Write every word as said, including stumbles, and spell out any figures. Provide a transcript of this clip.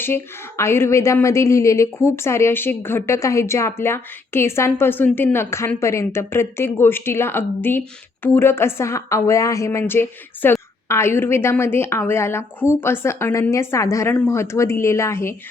असे आयुर्वेदामध्ये लिहिलेले खूप सारे असे घटक आहेत जे आपल्या केसांपासून ते नखांपर्यंत प्रत्येक गोष्टीला अगदी पूरक असा हा आवळा आहे. म्हणजे स आयुर्वेदामध्ये आवळ्याला खूप असं अनन्यसाधारण महत्त्व दिलेलं आहे.